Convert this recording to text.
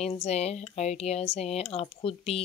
हैं, आइडियाज़ हैं, आप ख़ुद भी।